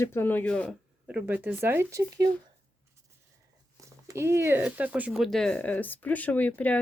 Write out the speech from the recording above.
Планую робити зайчиків. І також буде з плюшевої пряжі.